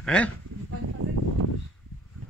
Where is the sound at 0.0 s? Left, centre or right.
Centre.